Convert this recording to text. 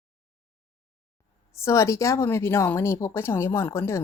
สวัสดีจ้าพ่อแม่พี่น้อง มื้อนี้พบกับช่องยายหม่อนคนเดิม